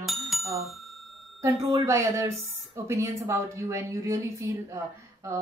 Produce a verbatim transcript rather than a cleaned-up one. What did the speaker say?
know, uh, controlled by others' opinions about you, and you really feel uh, uh,